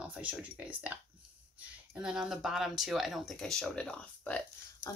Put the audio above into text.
Know if I showed you guys that. And then on the bottom too, I don't think I showed it off, but on